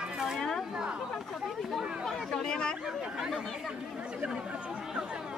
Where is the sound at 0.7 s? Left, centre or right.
Centre.